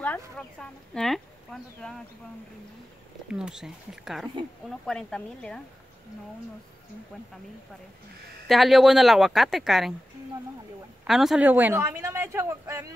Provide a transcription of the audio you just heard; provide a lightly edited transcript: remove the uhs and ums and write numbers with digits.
Roxana. ¿Eh? ¿Cuánto te dan aquí por un riñón? No sé, es caro. Unos 40,000 le dan. No, unos 50,000 parece. ¿Te salió bueno el aguacate, Karen? No, no salió bueno. Ah, no salió bueno. No, a mí no me he hecho aguacate.